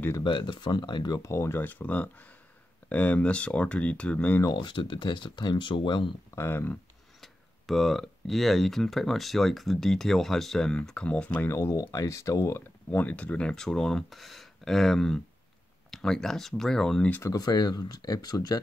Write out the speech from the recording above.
A bit at the front, I do apologise for that. This R2-D2 may not have stood the test of time so well, but yeah, you can pretty much see like the detail has come off mine, although I still wanted to do an episode on him. Like, that's rare on these Figure Friday episodes. You